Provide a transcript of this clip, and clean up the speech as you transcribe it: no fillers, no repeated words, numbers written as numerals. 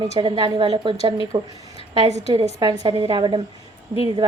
దానివల్ల కొంచెం మీకు పాజిటివ్ రెస్పాన్స్ అనేది రావడం, దీని ద్వారా.